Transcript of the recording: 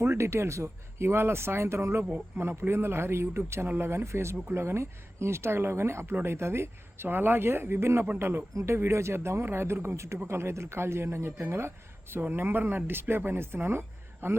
Full details ఇవాళ సాయంత్రంలోపు మన Pulivendula Hari YouTube ఛానల్లో కానీ, ఫేస్బుక్లో కానీ, ఇన్స్టాలో కానీ అప్లోడ్ అవుతుంది. సో అలాగే విభిన్న పంటలు ఉంటే వీడియో చేద్దాము, రాయదుర్గం చుట్టుపక్కల రైతులు కాల్ చేయండి అని చెప్పాం కదా. సో నెంబర్ నా డిస్ప్లే పైన ఇస్తున్నాను.